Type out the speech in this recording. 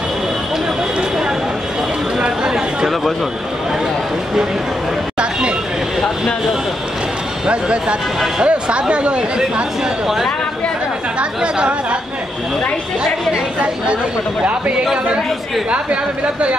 चलो बस हो गया। साथ में आ जाओ सर। बस बस साथ में। अरे साथ में आ जाओ, साथ में आ जाओ, साथ में आ जाओ, साथ में। राइट से स्टार्ट, राइट यहाँ पे, ये कैमरा यहाँ पे मिला सर।